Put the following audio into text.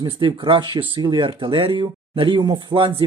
Розмістив кращі сили і артилерію на лівому фланзі.